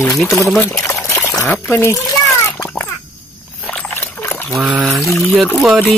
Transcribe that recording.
Ini teman-teman, apa nih? Wah, lihat,